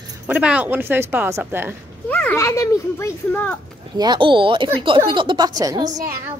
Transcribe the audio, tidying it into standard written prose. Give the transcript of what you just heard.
What about one of those bars up there? Yeah. Yeah, and then we can break them up. Yeah, or if we got the buttons.